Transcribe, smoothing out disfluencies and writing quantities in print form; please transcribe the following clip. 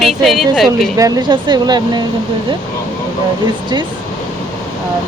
Free সাইজই থাকে। 40 42 আছে এগুলো এমনি কিন্তু এই যে স্টিচ। আর।